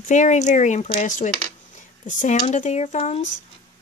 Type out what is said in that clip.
Very, very impressed with the sound of the earphones.